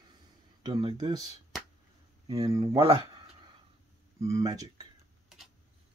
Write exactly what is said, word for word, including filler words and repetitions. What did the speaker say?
Done like this, and voila, magic.